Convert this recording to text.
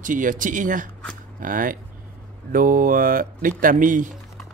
Trị trĩ nhá. Đấy. Đô Dictami.